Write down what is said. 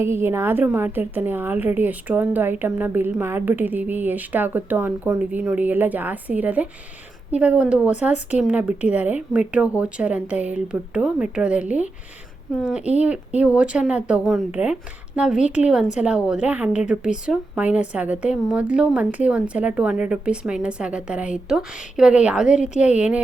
ಏನಾದರೂ ಮಾಡ್ತಿರ್ತಾನೆ. ಆಲ್ರೆಡಿ ಎಷ್ಟೊಂದು ಐಟಮ್ನ ಬಿಲ್ ಮಾಡಿಬಿಟ್ಟಿದ್ದೀವಿ, ಎಷ್ಟಾಗುತ್ತೋ ಅಂದ್ಕೊಂಡಿದ್ವಿ. ನೋಡಿ, ಎಲ್ಲ ಜಾಸ್ತಿ ಇರೋದೆ. ಇವಾಗ ಒಂದು ಹೊಸ ಸ್ಕೀಮ್ನ ಬಿಟ್ಟಿದ್ದಾರೆ, ಮೆಟ್ರೋ ವೋಚರ್ ಅಂತ ಹೇಳ್ಬಿಟ್ಟು. ಮೆಟ್ರೋದಲ್ಲಿ ಈ ವೋಚರ್ನ ತೊಗೊಂಡ್ರೆ ನಾವು ವೀಕ್ಲಿ ಒಂದು ಸಲ ಹೋದರೆ 100 ರುಪೀಸು ಮೈನಸ್ ಆಗುತ್ತೆ. ಮೊದಲು ಮಂತ್ಲಿ ಒಂದು ಸಲ 200 ರುಪೀಸ್ ಮೈನಸ್ ಆಗೋ ಥರ ಇತ್ತು. ಇವಾಗ ಯಾವುದೇ ರೀತಿಯ ಏನೇ.